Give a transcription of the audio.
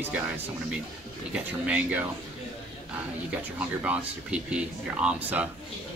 These guys I want to meet. You got your Mango, you got your Hungrybox, your PP, your Amsa.